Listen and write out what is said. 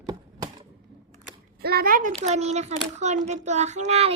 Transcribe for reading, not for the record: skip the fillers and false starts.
เราได้เป็นตัวนี้นะคะทุกคนเป็นตัวข้างหน้าเลย